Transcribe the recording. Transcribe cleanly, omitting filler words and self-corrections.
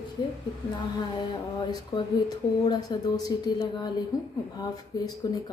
देखिए कितना है, और इसको अभी थोड़ा सा 2 सीटी लगा ली हूँ, भाप के इसको निकाल।